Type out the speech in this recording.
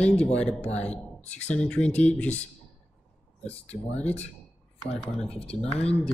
Divided by 628, which is, let's divide it, 559.